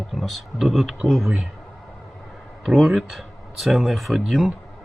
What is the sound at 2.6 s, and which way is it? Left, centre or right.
Speech, centre.